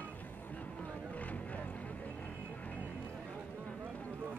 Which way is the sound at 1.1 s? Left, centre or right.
Left.